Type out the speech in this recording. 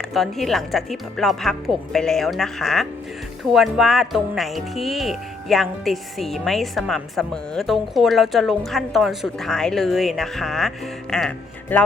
ตอนที่หลังจากที่เราพักผมไปแล้วนะคะ ทวนว่าตรงไหนที่ยังติดสีไม่สม่ำเสมอ ตรงโคนเราจะลงขั้นตอนสุดท้ายเลยนะคะ เรา